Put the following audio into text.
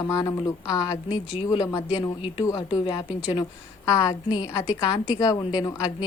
సమానములు. ఆ అగ్ని జీవుల మధ్యను ఇటు అటు వ్యాపించెను. ఆ అగ్ని అతి కాంతిగా ఉండెను. అగ్ని.